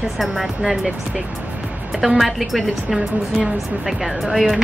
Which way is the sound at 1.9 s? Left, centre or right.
Centre.